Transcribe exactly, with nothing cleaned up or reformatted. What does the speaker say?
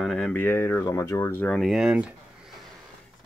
N B A, there's all my Jordans there on the end.